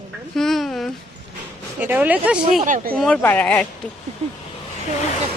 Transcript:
এটা হলে তো সেই কুমোর পাড়ায় আর কি।